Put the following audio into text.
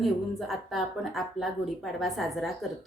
घेऊन आता आपण आपला गुढीपाडवा साजरा करतो.